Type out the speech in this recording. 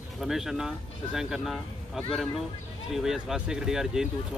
రమేష్ అన్న, శశాంక్ అన్న ఆధ్వర్యంలో శ్రీ వైఎస్ రాజశేఖర రెడ్డి గారి జయంతి ఉత్సవాలు.